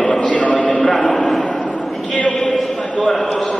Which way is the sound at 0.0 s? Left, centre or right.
Left.